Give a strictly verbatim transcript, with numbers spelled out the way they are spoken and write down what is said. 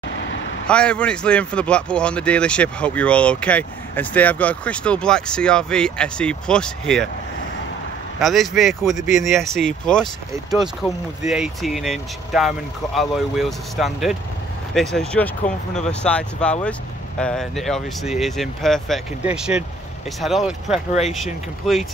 Hi everyone, it's Liam from the Blackpool Honda dealership. I hope you're all okay. And today I've got a Crystal Black C R V S E Plus here. Now this vehicle, with it being the S E Plus, it does come with the eighteen inch diamond cut alloy wheels as standard. This has just come from another site of ours, and it obviously is in perfect condition. It's had all its preparation completed.